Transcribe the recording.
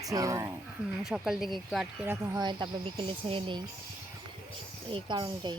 সকাল দিকে একটু আটকে রাখা হয়, তারপর বিকেলে ছেড়ে দেই, এই কারণটাই।